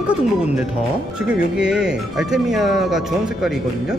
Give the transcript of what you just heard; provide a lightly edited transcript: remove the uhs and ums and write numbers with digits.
가득 먹었네 다. 지금 여기에 알테미아가 주황 색깔이거든요.